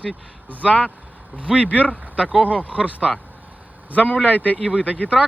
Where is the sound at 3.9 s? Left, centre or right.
Left.